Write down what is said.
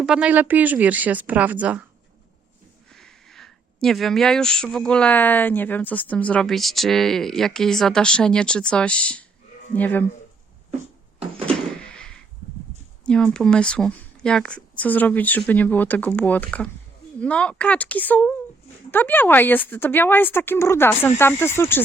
Chyba najlepiej żwir się sprawdza. Nie wiem, ja już w ogóle nie wiem, co z tym zrobić. Czy jakieś zadaszenie, czy coś. Nie wiem. Nie mam pomysłu. Jak, co zrobić, żeby nie było tego błotka. No, kaczki są... Ta biała jest takim brudasem, tamte są czyste.